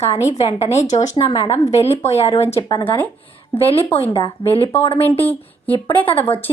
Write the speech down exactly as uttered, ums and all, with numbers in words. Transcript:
కానీ వెంటనే జ్యోత్స్న మేడం వెళ్ళిపోయారు అని చెప్పాను. కానీ వెళ్ళిపోయిందా? వెళ్ళిపోవడం ఏంటి? ఇప్పుడే కదా వచ్చి.